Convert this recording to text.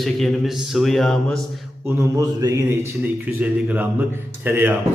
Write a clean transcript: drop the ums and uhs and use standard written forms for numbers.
Şekerimiz, sıvı yağımız, unumuz ve yine içinde 250 gramlık tereyağımız.